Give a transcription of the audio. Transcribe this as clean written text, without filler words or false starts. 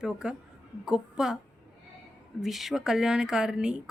ఒక గొప్ప విశ్వ కళ్యాణకారిణి.